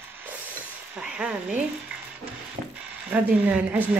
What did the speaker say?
حامي. غادي نعجنه.